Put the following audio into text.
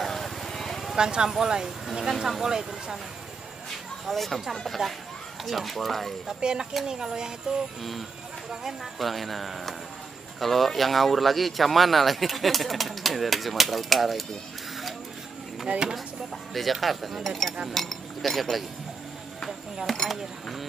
Bukan campolay. Ini kan campolay tulisannya. Kalau itu campedak. Iya. Campolay. Tapi enak ini, kalau yang itu kurang enak. Kurang enak. Kalau yang ngawur lagi camana lagi. Dari Sumatera Utara itu. Ini dari mana sih Bapak? Dari Jakarta. Oh, dari Jakarta. Dikasih apa lagi? Udah tinggal air.